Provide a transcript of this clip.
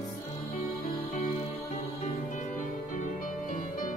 (no speech)